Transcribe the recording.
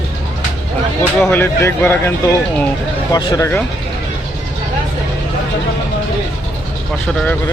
আর পটুয়াখালীর ডেক ভাড়া কিন্তু 500 টাকা, 500 টাকা করে।